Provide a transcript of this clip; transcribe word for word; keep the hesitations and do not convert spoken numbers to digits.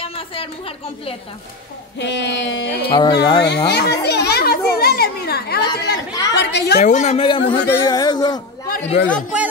Llama ser mujer completa. Eh, A ver, verdad, ¿verdad? Eso sí, eso sí duele, mira. Eso sí duele. Porque yo Que una media mujer te diga eso, duele. Porque yo puedo.